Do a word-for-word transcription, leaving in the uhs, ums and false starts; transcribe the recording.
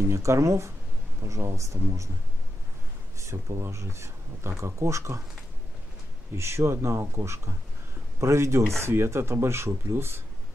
Кормов, пожалуйста, можно все положить. Вот так окошко. Еще одно окошко. Проведен свет, это большой плюс.